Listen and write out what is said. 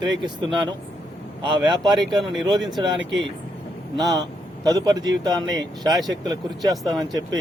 వ్యతిరేకిస్తున్నాను. ఆ వ్యాపారీకరణ నిరోధించడానికి నా తదుపరి జీవితాన్ని శాయశక్తులు కృషి చేస్తానని చెప్పి.